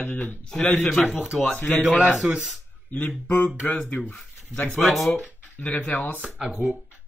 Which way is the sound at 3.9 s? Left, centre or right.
Left.